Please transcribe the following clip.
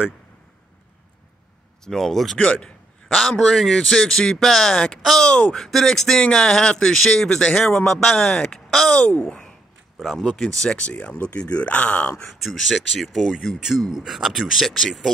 It's normal. Looks good. I'm bringing sexy back. Oh, the next thing I have to shave is the hair on my back. Oh, but I'm looking sexy. I'm looking good. I'm too sexy for YouTube. I'm too sexy for